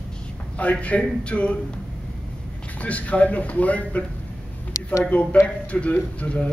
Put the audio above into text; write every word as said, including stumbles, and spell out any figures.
I came to this kind of work, but if I go back to the to the.